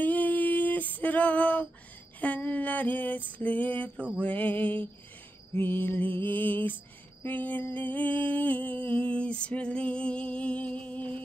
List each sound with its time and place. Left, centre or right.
0.0 s female singing: left
2.1 s music: left